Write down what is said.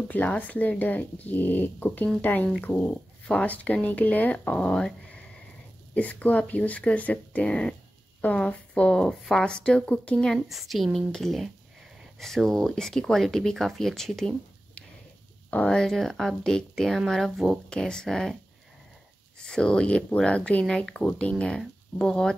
Glass lid है, ये cooking time को फास्ट करने के लिए और इसको आप यूज़ कर सकते हैं for faster cooking and steaming के लिए। सो इसकी क्वालिटी भी काफ़ी अच्छी थी। और आप देखते हैं हमारा वोक कैसा है। सो ये पूरा ग्रेनाइट कोटिंग है, बहुत।